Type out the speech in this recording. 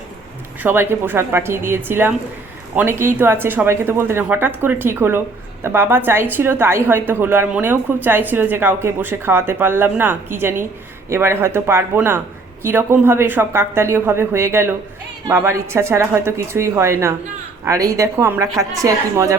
সবাইকে প্রসাদ পাঠিয়ে দিয়েছিলাম। অনেকেই তো আছে, সবাইকে তো বলতে না, হঠাৎ করে ঠিক হলো। তা বাবা চাইছিল তাই হয়তো হলো। আর মনেও খুব চাইছিল যে কাউকে বসে খাওয়াতে পারলাম না, কি জানি এবারে হয়তো পারবো না, কীরকমভাবে সব কাকতালীয়ভাবে হয়ে গেল। বাবার ইচ্ছা ছাড়া হয়তো কিছুই হয় না। আর এই দেখো আমরা খাচ্ছি আর কি মজা।